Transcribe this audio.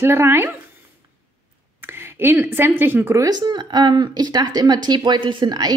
Rein. In sämtlichen Größen. Ich dachte immer, Teebeutel sind